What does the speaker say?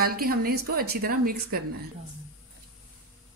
डाल के हमने इसको अच्छी तरह मिक्स करना है।